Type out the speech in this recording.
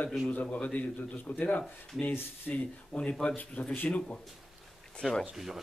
De nous avoir aidés de ce côté-là, mais on n'est pas tout à fait chez nous, quoi. C'est vrai.